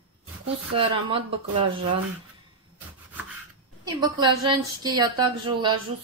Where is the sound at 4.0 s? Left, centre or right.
Centre.